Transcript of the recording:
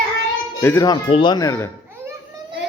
Bedirhan, kollar nerede?